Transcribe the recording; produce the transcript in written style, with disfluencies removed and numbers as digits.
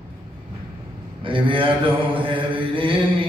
Maybe I don't have it in me.